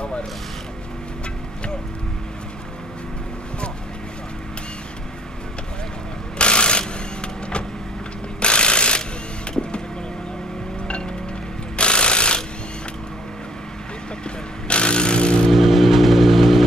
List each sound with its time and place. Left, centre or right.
6.3 s ratchet: left
7.2 s vehicle: left
8.4 s ratchet: left
9.5 s vehicle: left
11.7 s a sound: left
14.7 s vehicle: left
15.5 s vehicle: centre